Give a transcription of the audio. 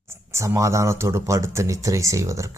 சமாதானத்தோடு படுத்து நித்திரை செய்வதற்கு.